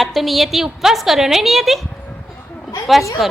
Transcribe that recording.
આજ તો નિયતિ ઉપવાસ કર્યો નહીં? નિયતિ ઉપવાસ કર્યો.